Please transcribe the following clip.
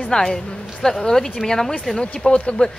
Не знаю, ловите меня на мысли, ну, типа вот как бы.